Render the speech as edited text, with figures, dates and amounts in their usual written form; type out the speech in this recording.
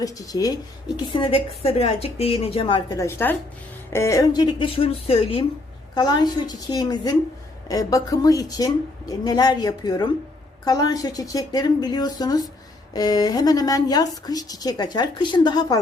Çiçeği. İkisine de kısa birazcık değineceğim arkadaşlar. Öncelikle şunu söyleyeyim. Kalanço çiçeğimizin bakımı için neler yapıyorum? Kalanço çiçeklerim biliyorsunuz hemen hemen yaz kış çiçek açar. Kışın daha fazla.